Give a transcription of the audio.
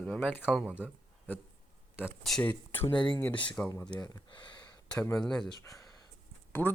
Temel kalmadı. Ya, şey, tünelin girişi kalmadı yani. Temel nedir? Burada.